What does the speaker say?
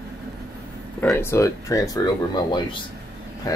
Alright, so it transferred over my wife's